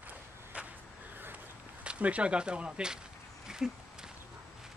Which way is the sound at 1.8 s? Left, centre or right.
Right.